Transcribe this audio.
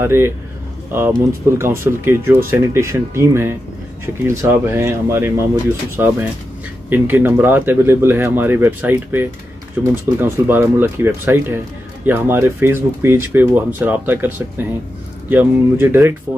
हमारे municipal council के जो सैनिटेशन टीम है, शकील साहब हैं, हमारे मोहम्मद यूसुफ साहब हैं, इनके नंबरात अवेलेबल हैं हमारे वेबसाइट पे, जो म्युनिसिपल काउंसिल बारामूला की वेबसाइट है, या हमारे फेसबुक पेज पे वो हमसे राब्ता कर सकते हैं, या मुझे डायरेक्ट फ़ोन।